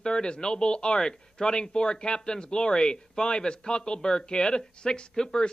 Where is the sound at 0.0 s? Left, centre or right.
Left.